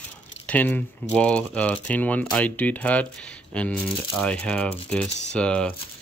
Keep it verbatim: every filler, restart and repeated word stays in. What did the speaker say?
thin wall, uh, thin one I did had, and I have this uh,